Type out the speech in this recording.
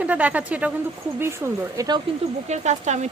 এটা দেখাচ্ছি, এটাও কিন্তু খুবই সুন্দর। এটাও কিন্তু বুকের কাজটা আমি।